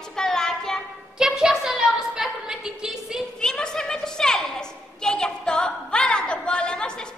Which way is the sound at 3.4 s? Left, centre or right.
Centre.